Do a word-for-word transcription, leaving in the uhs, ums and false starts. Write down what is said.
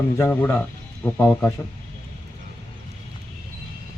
నిజంగా కూడా గొప్ప అవకాశం.